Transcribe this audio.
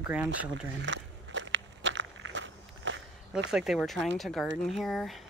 Grandchildren. Looks like they were trying to garden here.